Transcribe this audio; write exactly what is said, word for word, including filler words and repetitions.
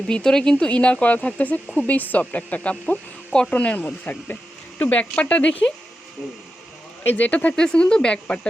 ভিতরে কিন্তু ইনার করা থাকতেছে, খুবই সফট একটা কাপড়, কটনের মধ্যে থাকবে। একটু ব্যাকপার্টটা দেখি। এই যেটা থাকতেছে কিন্তু ব্যাক পার্টটা।